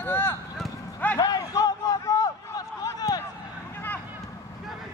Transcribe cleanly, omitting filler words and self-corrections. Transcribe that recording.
Nice, go, go, go!